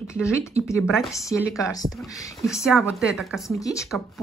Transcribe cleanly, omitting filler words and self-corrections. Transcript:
Тут лежит, и перебрать все лекарства. И вся вот эта косметичка.